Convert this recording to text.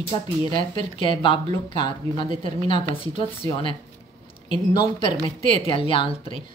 Capire perché va a bloccarvi una determinata situazione e non permettete agli altri.